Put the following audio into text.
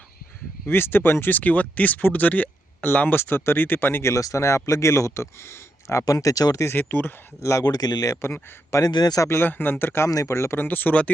20 ते 25 किंवा 30 फूट जरी लांब असतं तरी ते पाणी गेलं असतं आणि आपलं गेलं होतं. आपण त्याच्यावरतीच हे तूर लागवड केलेली आहे, पण पाणी देण्याचं आपल्याला नंतर काम नाही पडलं, परंतु सुरुवातीला.